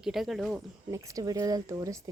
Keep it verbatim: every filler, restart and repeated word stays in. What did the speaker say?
ಗಿಡಗಳು ನೆಕ್ಸ್ಟ್ ವಿಡಿಯೋದಲ್ಲಿ ತೋರಿಸ್ತೀನಿ.